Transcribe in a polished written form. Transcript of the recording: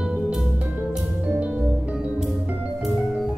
(no speech)